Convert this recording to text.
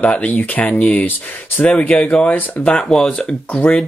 That you can use. So there we go, guys. That was Grid.